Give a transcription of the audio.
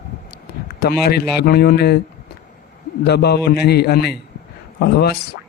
તમારી લાગણીઓને દબાવો નહીં અને હળવાશ.